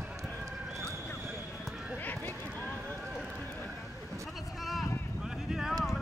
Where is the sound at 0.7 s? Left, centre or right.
Right.